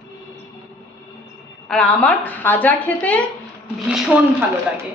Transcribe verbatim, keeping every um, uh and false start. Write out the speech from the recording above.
আর আমার খাজা খেতে ভীষণ ভালো লাগে।